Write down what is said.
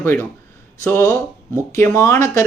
போயிடும். ஸோ முக்கியமான.